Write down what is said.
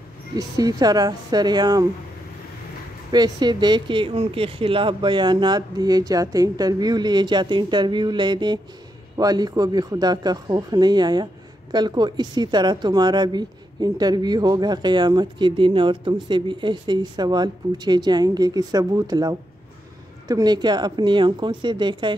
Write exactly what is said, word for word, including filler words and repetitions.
इसी तरह सरेआम पैसे दे के उनके ख़िलाफ़ बयानात दिए जाते, इंटरव्यू लिए जाते। इंटरव्यू लेने वाली को भी खुदा का खौफ नहीं आया। कल को इसी तरह तुम्हारा भी इंटरव्यू होगा क़यामत के दिन और तुमसे भी ऐसे ही सवाल पूछे जाएंगे कि सबूत लाओ, तुमने क्या अपनी आंखों से देखा है?